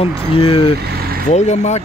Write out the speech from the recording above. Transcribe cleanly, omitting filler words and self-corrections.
Und ihr Wolgamarkt.